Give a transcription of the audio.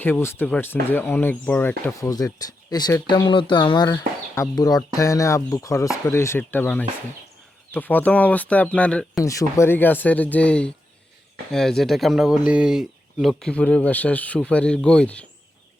দেখে বুঝতে পারছেন যে অনেক বড় একটা প্রজেক্ট। এই শেডটা মূলত আমার আব্বুর অর্থায়নে আব্বু খরচ করে এই শেডটা বানাইছে। তো প্রথম অবস্থায় আপনার সুপারি গাছের যেটাকে আমরা বলি লক্ষ্মীপুরের ভাষায় সুপারির গৈর,